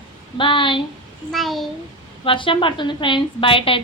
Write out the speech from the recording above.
Bye. Bye. వర్షం పడుతుంది friends బయట.